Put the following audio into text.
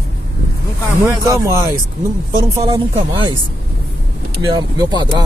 Nunca mais. Nunca mais. Pra não falar nunca mais, meu padrasto.